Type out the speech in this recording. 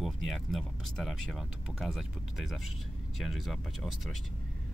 Dosłownie jak nowa. Postaram się Wam to pokazać, bo tutaj zawsze ciężej złapać ostrość.